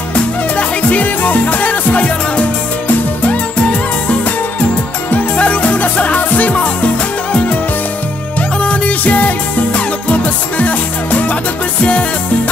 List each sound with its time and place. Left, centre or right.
0.1 s music: left
5.1 s music: left
8.4 s music: left